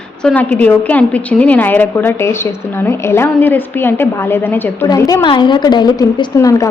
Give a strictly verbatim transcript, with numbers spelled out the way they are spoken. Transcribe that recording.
So నాకు ఇది okay అనిపించింది. నేను ఐరా కూడా టేస్ట్ చేస్తున్నాను. ఎలా ఉంది రెసిపీ అంటే బాగాలేదనే చెప్తున్నాను. అంటే మా ఐరాకు డైలీ తినిపిస్తున్నాను.